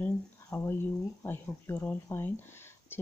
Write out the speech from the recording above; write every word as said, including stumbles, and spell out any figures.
How are you? I hope you are all fine.